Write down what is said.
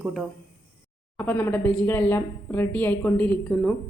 കേട്ടോ. അപ്പം നമ്മുടെ ബജികളെല്ലാം റെഡി ആയിക്കൊണ്ടിരിക്കുന്നു.